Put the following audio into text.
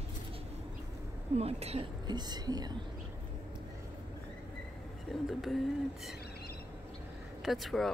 My cat is here. See all the birds. That's where I